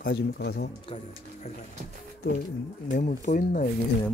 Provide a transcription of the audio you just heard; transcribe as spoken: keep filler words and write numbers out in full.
가집니까 가서? 가져, 가져, 가져. 또 매물 또 있나 여기?